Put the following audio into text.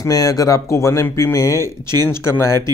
में अगर आपको 1 MP में चेंज करना है।